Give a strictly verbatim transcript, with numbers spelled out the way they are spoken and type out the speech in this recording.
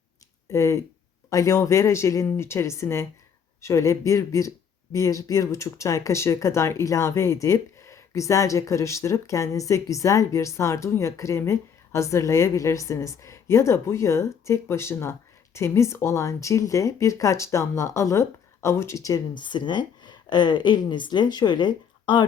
E, aloe vera jelinin içerisine şöyle bir, bir, bir, bir buçuk çay kaşığı kadar ilave edip güzelce karıştırıp kendinize güzel bir sardunya kremi hazırlayabilirsiniz. Ya da bu yağı tek başına temiz olan cilde birkaç damla alıp avuç içerisine e, elinizle şöyle.